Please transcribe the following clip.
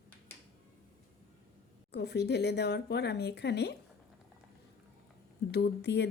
Coffee ঢেলে দেওয়ার পর আমি এখানে দুধ দিয়ে।